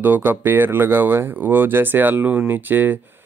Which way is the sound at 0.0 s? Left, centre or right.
Right.